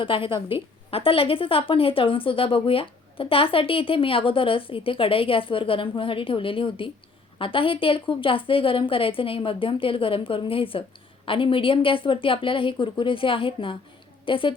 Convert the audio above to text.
आहेत अगदी. आता लगेचच आपण हे तळूनसुद्धा बघूया. तर त्यासाठी इथे मी अगोदरच इथे कढई गॅसवर गरम होण्यासाठी ठेवलेली होती. आता हे तेल खूप जास्त गरम करायचं नाही, मध्यम तेल गरम करून घ्यायचं आणि मीडियम गॅसवरती आपल्याला हे कुरकुरे जे आहेत ना ते असे.